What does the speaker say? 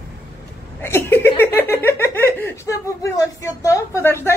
Чтобы было все то, подождать.